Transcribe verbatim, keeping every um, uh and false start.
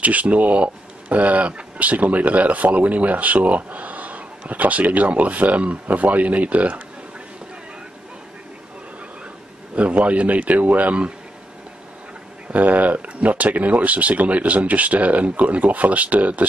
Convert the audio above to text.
Just no uh, signal meter there to follow anywhere. So a classic example of um, of why you need to of why you need to um, uh, not take any notice of signal meters and just uh, and go and go for the, st the